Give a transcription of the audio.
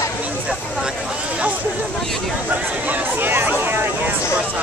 Means that I thought the best. Yeah.